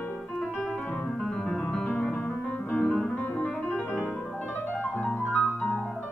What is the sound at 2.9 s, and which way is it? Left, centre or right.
Music, centre.